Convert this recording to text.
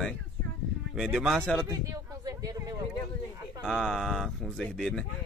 Né? Vendeu, mas a senhora tem... Vendeu com os herdeiros, meu avô. Ah, com os herdeiros, né?